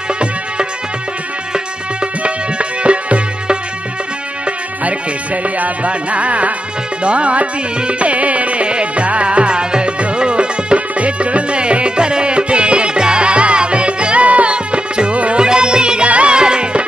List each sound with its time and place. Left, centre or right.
2.8 s music: right